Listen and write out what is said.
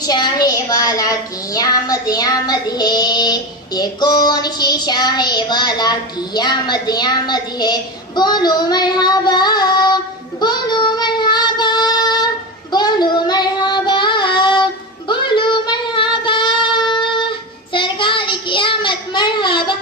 शाहे वाला की आमद आमद है, ये कौन सी शाहे वाला की आमद आमद है। बोलो मरहबा, बोलो मरहबा, बोलो मरहबा, बोलो मरहबा, सरकार की आमद मरहबा।